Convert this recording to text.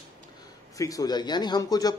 Fix हो जाएगी। यानी हमको जब